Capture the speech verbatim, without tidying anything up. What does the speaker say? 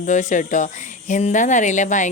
സന്തോഷം കേട്ടോ. എന്താണെന്നറിയില്ല.